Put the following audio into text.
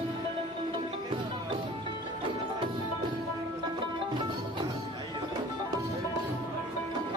(no speech)